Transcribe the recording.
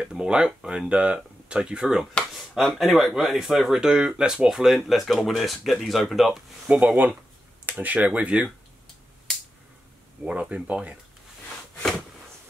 Get them all out and take you through them. Anyway, without any further ado, let's waffle in, let's get on with this, get these opened up one by one and share with you what I've been buying.